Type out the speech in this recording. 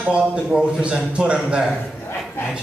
Bought the groceries and put them there. And